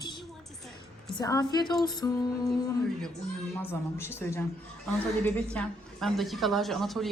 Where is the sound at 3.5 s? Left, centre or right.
Centre.